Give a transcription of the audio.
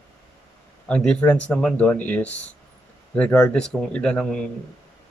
Ang difference naman doon is regardless kung ilan ang